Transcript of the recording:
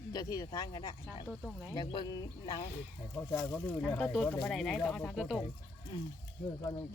เจ้าที่เจ้าทางก็ได้ สามตัวตรงไหน อยากเบิ่งหนัง ให้เขาซาเขาดื้อ สามตัวตรงก็บ่ได้ได้ ต้องเอาสามตัวตรง เรื่องเขา